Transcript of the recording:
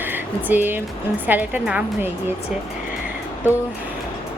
যে স্যারের একটা নাম হয়ে গিয়েছে। তো।